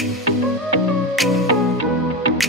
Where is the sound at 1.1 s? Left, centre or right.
Centre.